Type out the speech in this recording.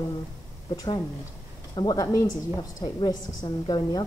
The trend. And what that means is you have to take risks and go in the other.